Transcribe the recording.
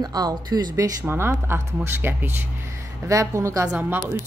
605 manat 60 qəpik. Və bunu qazanmaq üçün